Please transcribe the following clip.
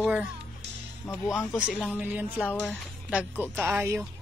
Mabuang ko sa ilang million flower. Dagko kaayo.